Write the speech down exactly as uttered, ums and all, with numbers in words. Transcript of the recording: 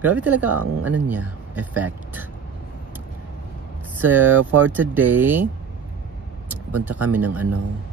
Grabe talaga ang ano niya, effect. So, for today, punta kami ng ano,